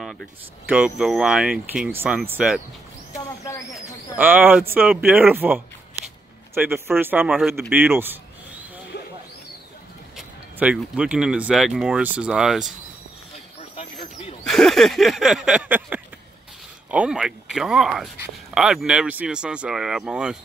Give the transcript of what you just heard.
On to scope the Lion King sunset. Oh, it's so beautiful. It's like the first time I heard the Beatles. It's like looking into Zach Morris's eyes. Like the first time you heard the Beatles. Oh my God. I've never seen a sunset like that in my life.